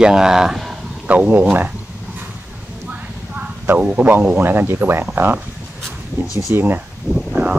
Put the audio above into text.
Dàn tụ nguồn nè, tụ của bo nguồn nè các anh chị các bạn. Đó, nhìn xuyên xuyên nè. Đó.